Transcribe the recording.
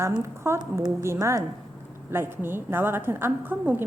암컷 모기만 like me, 나와 같은 암컷 모기.